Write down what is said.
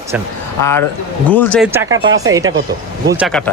আর গুল যে চাকাটা আছে এটা কত? গুল চাকাটা?